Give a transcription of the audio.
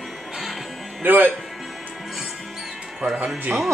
Do it. Part 100G.